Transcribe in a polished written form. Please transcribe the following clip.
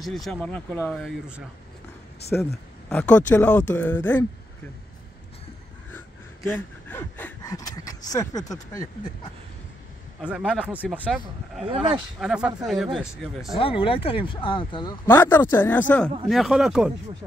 שלי שם ארנק כל הירושה. בסדר. הקוד של האוטו, יודעים? כן. כן. את הכספת אתה יודע. אז מה אנחנו עושים עכשיו? יבש. הנפת יבש, יבש. רן, אולי תרים, אתה לא יכול. מה אתה רוצה? אני אעשה, אני יכול הכל.